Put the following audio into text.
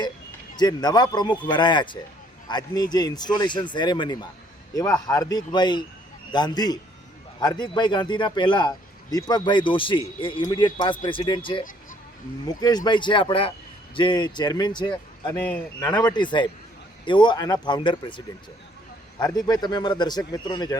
જે નવા પ્રમુખ વરાયા છે આજની જે ઇન્સ્ટોલેશન સેરેમનીમાં, એવા હાર્દિકભાઈ ગાંધી. હાર્દિકભાઈ ગાંધીના પહેલાં દીપકભાઈ દોશી એ immediate past president છે, મુકેશભાઈ છે આપણા જે ચેરમેન છે અને નાણાવટી સાહેબ એઓ આના ફાઉન્ડર પ્રેસિડેન્ટ છે. હાર્દિકભાઈ, તમે અમારા દર્શક મિત્રોને જણાવો.